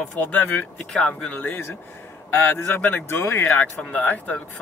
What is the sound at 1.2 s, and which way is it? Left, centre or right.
Speech, left.